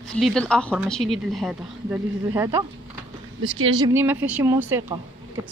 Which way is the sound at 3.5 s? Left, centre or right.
Right.